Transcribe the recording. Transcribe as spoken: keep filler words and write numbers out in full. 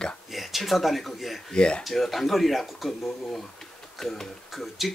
예, 칠사단에 거기에 예. 저 단거리라고 그 뭐고 그, 그 직.